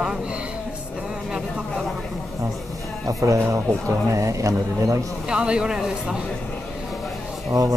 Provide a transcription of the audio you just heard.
Hvis vi hadde tapt denne kampen. Ja, for det holdt jo med 1-0 i dag. Ja, det gjorde det heldigvis, da. Og